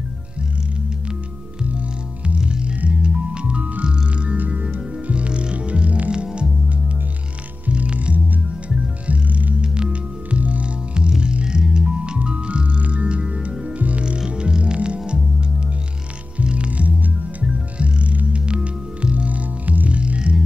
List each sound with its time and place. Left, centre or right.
1.8 s music: right
4.4 s music: right
4.6 s music: right
6.1 s music: right
7.6 s music: right
9.6 s music: right
14.0 s music: right
16.4 s music: right
20.0 s music: right